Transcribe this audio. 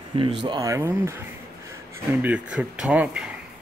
Here's the island. It's going to be a cooktop.